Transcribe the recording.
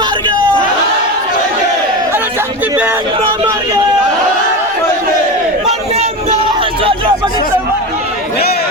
अरे शक्तीपीठ महामार्ग. मान्य.